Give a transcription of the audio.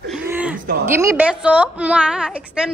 Give me beso. Mwah. Extend.